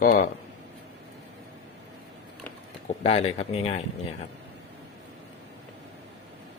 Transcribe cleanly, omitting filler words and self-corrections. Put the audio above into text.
ก็ ประกบได้เลยครับง่ายๆเนี่ยครับ